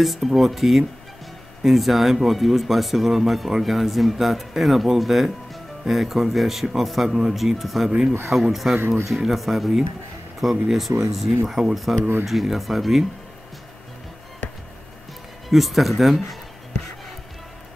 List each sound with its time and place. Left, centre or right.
0.0 s speech: centre
8.7 s speech: right
9.1 s speech: centre
15.5 s speech: centre
16.2 s a sound: centre